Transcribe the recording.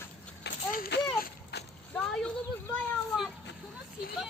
Özgür. Daha yolumuz bayağı var.